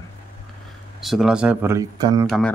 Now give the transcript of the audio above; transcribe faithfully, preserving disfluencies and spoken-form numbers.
Setelah saya berikan kamera.